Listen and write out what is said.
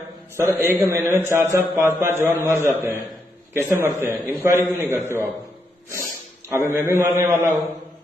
Sir, एक महीने में 4-4, 5-5 जवान मर जाते हैं, कैसे मरते हैं? इंक्वायरी क्यों नहीं करते हो आप? अभी मैं भी मरने वाला हूँ।